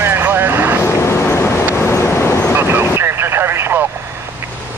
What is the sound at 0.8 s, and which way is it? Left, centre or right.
Vehicle, left.